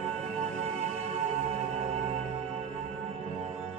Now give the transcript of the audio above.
(no speech)